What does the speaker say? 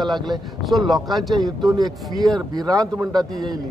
लागले. सो लोकांच्या हितून एक फियर, भिरांत म्हणटा ती येयली.